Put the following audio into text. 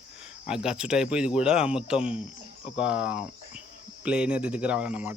ఆ గచ్చు టైపు ఇది కూడా మొత్తం ఒక ప్లేన్ దగ్గర రావాలన్నమాట.